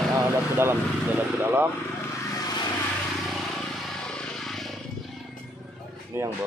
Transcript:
Lihat ke dalam, kita lihat ke dalam. Ini yang baru.